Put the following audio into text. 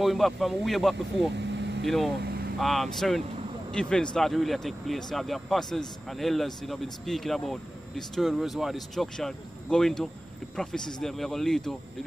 Going back from way back before, you know, certain events start to really take place. You have the apostles and elders, you know, been speaking about this third world war destruction, going to the prophecies them we are going to lead to the